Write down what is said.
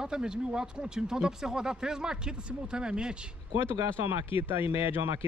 Exatamente, 1000 watts contínuo. Então dá pra você rodar 3 Makitas simultaneamente. Quanto gasta uma Makita em média, uma Makita?